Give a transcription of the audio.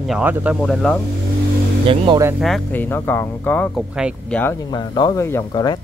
Nhỏ cho tới model lớn. Những model khác thì nó còn có cục hay cục dở, nhưng mà đối với dòng Crest.